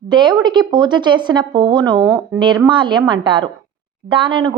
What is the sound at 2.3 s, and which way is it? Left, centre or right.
A woman's voice, centre.